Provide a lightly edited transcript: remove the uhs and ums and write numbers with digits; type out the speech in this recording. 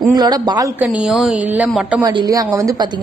உங்களோட பால்கனியோ இல்லை மொட்டை மாடியிலையோ அங்கே வந்து பார்த்தீங்கன்னா.